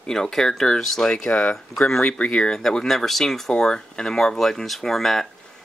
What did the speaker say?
You know, characters like Grim Reaper here that we've never seen before in the Marvel Legends format.